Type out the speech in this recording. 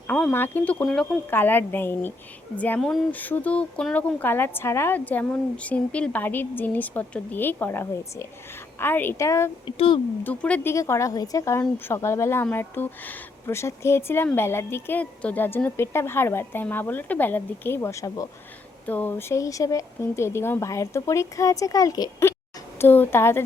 আমার মা কিন্তু কোনো রকম কালার দেয়নি, যেমন শুধু কোনো রকম কালার ছাড়া যেমন সিম্পল বাড়ির জিনিসপত্র দিয়েই করা হয়েছে। আর এটা একটু দুপুরের দিকে করা হয়েছে, কারণ সকালবেলা আমরা একটু প্রসাদ খেয়েছিলাম বেলার দিকে, তো যার জন্য পেটটা ভার ভার, তাই মা বললো একটু বেলার দিকেই বসাবো। তো সেই হিসেবে কিন্তু এদিকে আমার ভাইয়ের তো পরীক্ষা আছে কালকে, তো তাড়াতাড়ি।